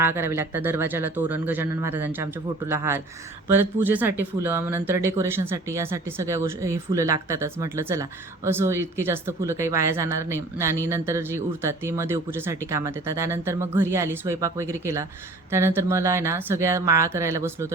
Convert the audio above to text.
करावी लागतात, दरवाजाला तोरण, गजानन महाराजांच्या आमच्या फोटोला हार, परत पूजेसाठी फुलं, मग नंतर डेकोरेशनसाठी, यासाठी सगळ्या गोष्टी हे फुलं लागतातच. म्हटलं चला असो, इतकी जास्त फुलं काही वाया जाणार नाही आणि नंतर जी उरतात ती मग देवपूजेसाठी कामात येतात. त्यानंतर मग घरी आली, स्वयंपाक वगैरे केला. त्यानंतर मला आहे ना सगळ्या माळा करायला बसलो. तर.